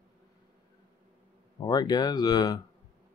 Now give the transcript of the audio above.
Alright guys,